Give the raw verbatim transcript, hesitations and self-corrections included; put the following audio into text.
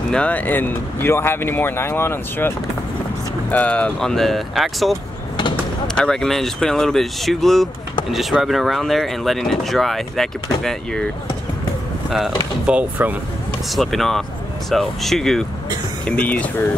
Nut and you don't have any more nylon on the strut, uh, on the axle, I recommend just putting a little bit of shoe glue and just rubbing it around there and letting it dry. That could prevent your uh, bolt from slipping off. So shoe glue can be used for